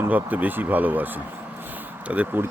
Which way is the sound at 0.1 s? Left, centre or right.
Right.